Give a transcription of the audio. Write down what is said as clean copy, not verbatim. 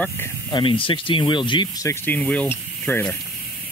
I mean 16-wheel Jeep, 16-wheel trailer.